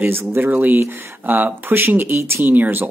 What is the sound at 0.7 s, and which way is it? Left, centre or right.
Speech, right.